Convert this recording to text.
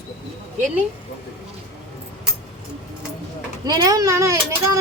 ఎన్ని నేనేమన్నాను నిదానం.